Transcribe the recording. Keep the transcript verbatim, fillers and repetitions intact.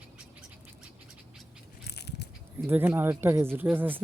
দেখেন আরেকটা খেজুর গাছ আছে।